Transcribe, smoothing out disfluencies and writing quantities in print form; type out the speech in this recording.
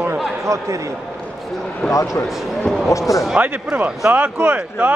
Kao terijer. Tako je. Oštre. Ajde prva, tako je.